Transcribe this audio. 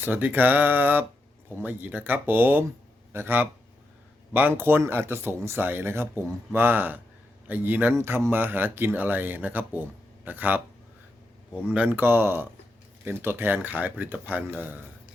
สวัสดีครับ ผมอาหยีนะครับผมนะครับ บางคนอาจจะสงสัยนะครับผมว่าอาหยีนั้นทำมาหากินอะไรนะครับผมนะครับ ผมนั้นก็เป็นตัวแทนขายผลิตภัณฑ์